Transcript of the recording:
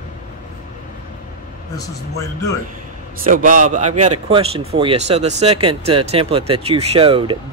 This is the way to do it. So Bob, I've got a question for you. So the second template that you showed,